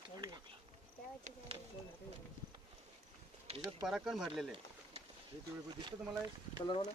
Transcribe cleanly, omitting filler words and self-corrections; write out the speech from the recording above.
याच्यात परागकण भरलेले आहे. हे पिवळे पिवळे दिसतं तुम्हाला एक कलरवाला?